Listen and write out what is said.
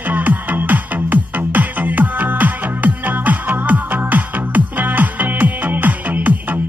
(no speech)